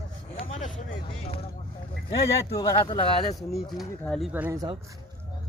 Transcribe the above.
मैंने सुनी थी। ए जाए तू बड़ा तो लगा दे, सुनी थी खाली पड़े सब।